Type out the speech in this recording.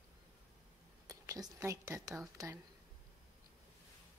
Just like that all the time.